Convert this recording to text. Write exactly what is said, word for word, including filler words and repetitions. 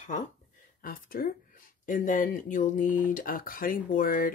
Top after. And then you'll need a cutting board.